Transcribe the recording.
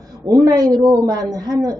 온라인으로만 하는.